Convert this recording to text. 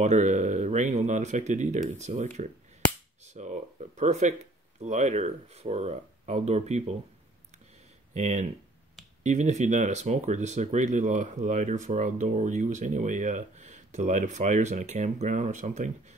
Rain will not affect it either. It's electric. So a perfect lighter for outdoor people. And even if you're not a smoker, this is a great little lighter for outdoor use anyway, to light up fires in a campground or something.